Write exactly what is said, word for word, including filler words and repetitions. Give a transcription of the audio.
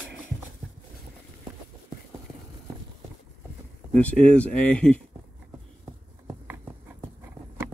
This is a